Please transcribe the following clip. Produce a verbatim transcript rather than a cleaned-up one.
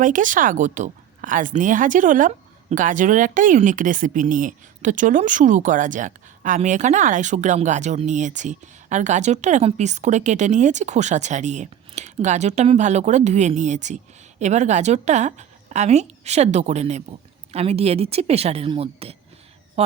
সবাইকে স্বাগত। আজ নিয়ে হাজির হলাম গাজরের একটা ইউনিক রেসিপি নিয়ে। তো চলুন শুরু করা যাক। আমি এখানে আড়াইশো গ্রাম গাজর নিয়েছি, আর গাজরটা এরকম পিস করে কেটে নিয়েছি খোসা ছাড়িয়ে। গাজরটা আমি ভালো করে ধুয়ে নিয়েছি। এবার গাজরটা আমি সেদ্ধ করে নেব। আমি দিয়ে দিচ্ছি প্রেশারের মধ্যে।